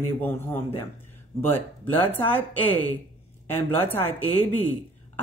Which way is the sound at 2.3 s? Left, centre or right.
Centre.